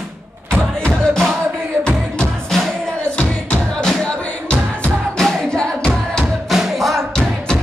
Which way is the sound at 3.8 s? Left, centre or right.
Centre.